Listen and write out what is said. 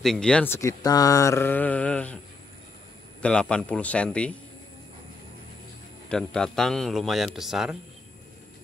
Ketinggian sekitar 80 cm dan batang lumayan besar.